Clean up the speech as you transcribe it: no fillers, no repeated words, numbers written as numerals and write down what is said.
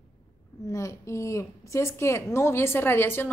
Y si es que no hubiese radiación,